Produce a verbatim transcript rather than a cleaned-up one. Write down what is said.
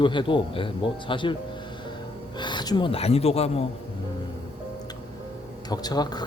해도 예, 뭐 사실 아주 뭐 난이도가 뭐 음, 격차가.